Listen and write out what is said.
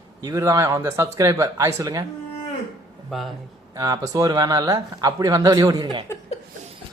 இவர் தான் அந்த சப்ஸ்கிரைபர். ஆய் சொல்லுங்க. பாய். அப்போ சோறு வேணாம்ல, அப்படி வந்த வழியே ஓடிடுங்க.